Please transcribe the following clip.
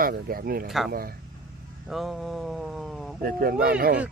แบบนี้แหละ ครับ ผมว่า โอ้ เด็กเพื่อนบ้านเฮา คือ